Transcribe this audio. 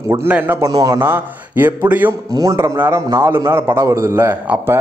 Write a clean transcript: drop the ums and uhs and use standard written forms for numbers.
உடனே என்ன பண்ணுவாங்கன்னா, எப்படியும் 3.5 மணி நேரம் 4 மணி நேரம் படம் வருது இல்லை, அப்போ